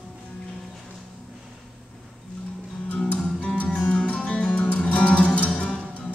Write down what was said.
(no speech)